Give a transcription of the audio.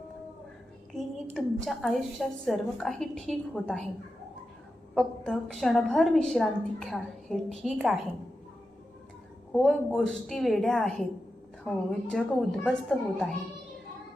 की तुमच्या आयुष्यात सर्व काही ठीक होत आहे. फक्त क्षणभर विश्रांती घ्या, हे ठीक आहे. होय, गोष्टी वेड्या आहेत. होय, जग उद्ध्वस्त होत आहे.